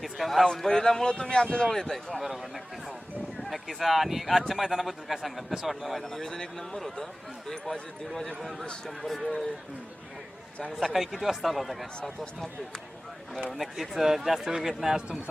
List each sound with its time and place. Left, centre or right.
0.0 s a man's voice: centre
2.2 s a man's voice: centre
6.1 s speech: centre
8.4 s a man's voice: centre
10.7 s a man's voice: centre
13.5 s speech: centre